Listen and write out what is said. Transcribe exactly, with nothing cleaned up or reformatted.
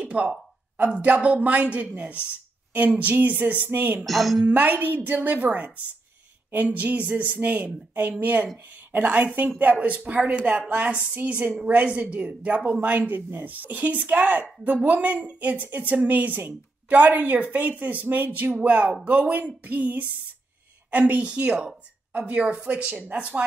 People of double-mindedness in Jesus' name, a mighty deliverance in Jesus' name. Amen. And I think that was part of that last season residue, double-mindedness. He's got the woman, it's, it's amazing. Daughter, your faith has made you well. Go in peace and be healed of your affliction. That's why